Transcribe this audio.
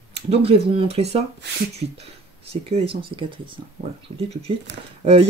Donc je vais vous montrer ça tout de suite. C'est que Essence et Catrice, hein. Voilà, je vous le dis tout de suite. Il